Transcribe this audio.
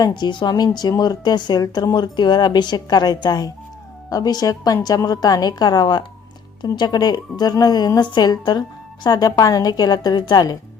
स्वामींची मूर्ती असेल तर मूर्तीवर अभिषेक करायचा आहे. अभिषेक पंचामृताने करावा. तुमच्याकडे जर नसेल तर साध्या पाण्याने केला तरी चालेल.